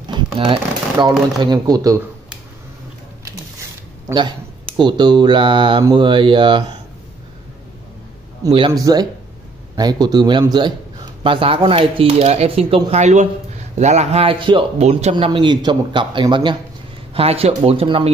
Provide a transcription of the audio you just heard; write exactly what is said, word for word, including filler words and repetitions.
Đấy, đo luôn cho anh em củ từ. Đây, củ từ là mười mười lăm rưỡi. Đấy, củ từ mười lăm rưỡi. Và giá con này thì em xin công khai luôn. Giá là hai triệu bốn trăm năm mươi nghìn cho một cặp anh em bác nhé. hai triệu bốn trăm năm mươi.